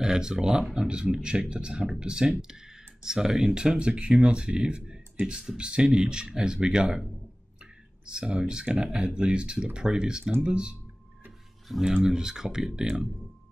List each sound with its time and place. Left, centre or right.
0.0 s speech: centre
8.1 s speech: centre
11.8 s speech: centre